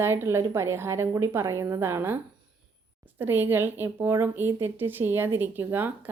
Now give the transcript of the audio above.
ആയിട്ടുള്ളൊരു പരിഹാരം കൂടി പറയുന്നതാണ്. സ്ത്രീകൾ എപ്പോഴും ഈ തെറ്റ് ചെയ്യാതിരിക്കുക.